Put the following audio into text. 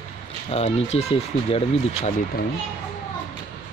नीचे से इसकी जड़ भी दिखा देता हूँ।